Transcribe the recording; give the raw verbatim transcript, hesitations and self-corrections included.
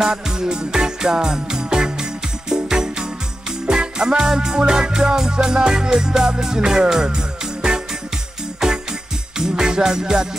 Not be able to stand. A man full of tongues shall not be established in the earth. Evil shall catch.